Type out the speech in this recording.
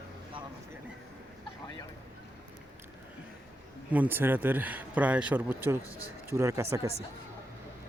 মনসেরাতের প্রায় সর্বোচ্চ চূড়ার কাছাকাছি।